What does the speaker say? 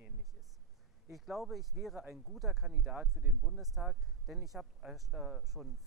Ähnlich ist. Ich glaube, ich wäre ein guter Kandidat für den Bundestag, denn ich habe schon